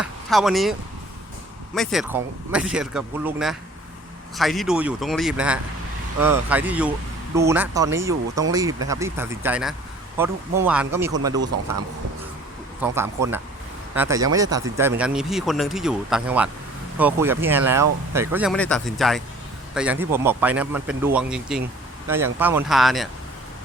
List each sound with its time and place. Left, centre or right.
0.0 s speech: centre
12.8 s speech: centre